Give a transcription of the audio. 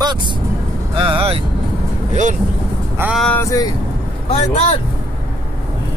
Bats. Ah, hi. Ayun. Ah, si Bye, Tan.